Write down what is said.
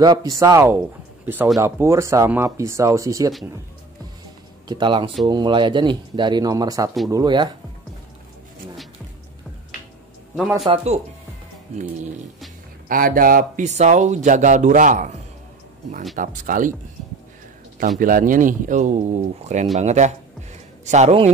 Pisau dapur sama pisau sisit. Kita langsung mulai aja nih dari nomor 1 dulu ya. Nah, nomor 1 nih ada pisau jagal dura. Mantap sekali tampilannya nih. Oh, keren banget ya. Sarung.